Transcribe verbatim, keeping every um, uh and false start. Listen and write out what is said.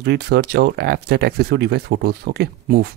Read, search or apps that access your device photos. Okay, move.